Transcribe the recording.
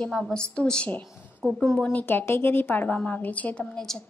જેમાં વસ્તુ છે, કુટુંબોની કેટેગરી પાડવામાં આવી છે. તમને.